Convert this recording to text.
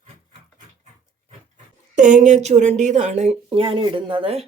തേങ്ങ ചുരണ്ടിയതാണ് ഞാൻ ഇടുന്നത്.